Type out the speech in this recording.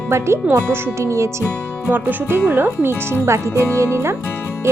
বাটি মটরশুঁটি নিয়েছি। মটরশুঁটিগুলো মিক্সিং বাটিতে নিয়ে নিলাম।